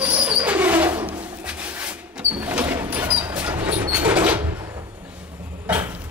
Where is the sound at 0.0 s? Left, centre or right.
Centre.